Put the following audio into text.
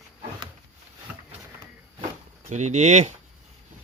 ถือดีๆ